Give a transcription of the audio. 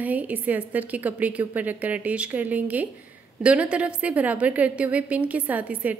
है। इसे अस्तर के कपड़े के ऊपर रखकर अटैच कर लेंगे। दोनों तरफ से बराबर करते हुए पिन के साथ इसे।